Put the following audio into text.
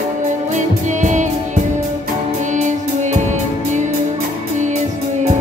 And within you. He is with you. He is with.